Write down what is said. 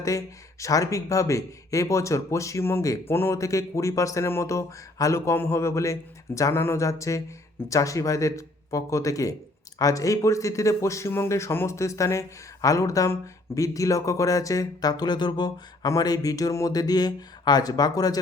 সার্বিকভাবে এবছর পশ্চিমবঙ্গে 15 থেকে 20%-এর মতো আলু কম হবে বলে জানানো যাচ্ছে চাষি ভাইদের পক্ষ থেকে। আজ এই পরিস্থিতিতে পশ্চিমবঙ্গের সমস্ত স্থানে আলুর দাম বৃদ্ধি লক্ষ্য করা যাচ্ছে, তা তুলে ধরবো আমার এই ভিডিওর মধ্যে দিয়ে। আজ বাঁকুড়া জেলা।